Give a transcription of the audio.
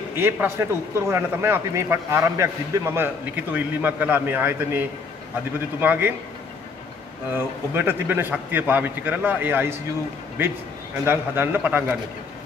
ඒ ප්‍රශ්නෙට උත්තර හොයන්න තමයි අපි මේ ආරම්භයක් තිබ්බේ. මම ලිඛිතව ඉල්ලීමක් කළා මේ ආයතනයේ අධිපතිතුමාගෙන්, ඔබට තිබෙන ශක්තිය පාවිච්චි කරලා ඒ ICU beds ඇඳන් හදන්න පටන් ගන්න කියලා.